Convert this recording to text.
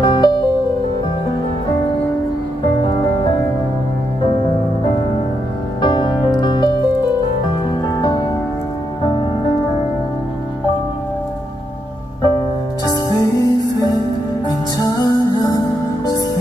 Just leave it, 괜찮아. Just